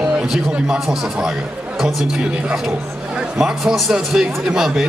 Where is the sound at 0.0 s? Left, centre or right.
Centre.